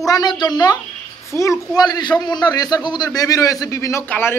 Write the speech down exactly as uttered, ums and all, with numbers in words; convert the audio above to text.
উড়ানোর জন্য ফুল কোয়ালিটি সম্পূর্ণ রেসার কবুতর বেবি রয়েছে বিভিন্ন কালারের।